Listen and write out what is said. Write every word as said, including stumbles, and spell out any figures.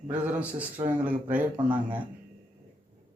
பிரதரும் சிஸ்டரும் எங்களுக்கு ப்ரேயர் பண்ணாங்க.